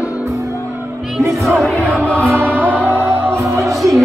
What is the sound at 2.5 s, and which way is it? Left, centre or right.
Music, right.